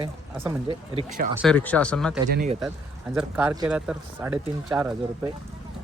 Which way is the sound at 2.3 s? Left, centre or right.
Right.